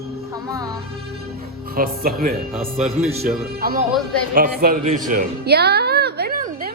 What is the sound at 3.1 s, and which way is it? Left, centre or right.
A man's voice, right.